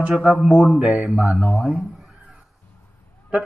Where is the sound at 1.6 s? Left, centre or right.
Centre.